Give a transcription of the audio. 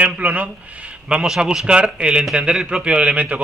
Ejemplo, ¿no? Vamos a buscar el entender el propio elemento.